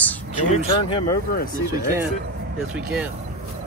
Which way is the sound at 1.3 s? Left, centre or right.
Left.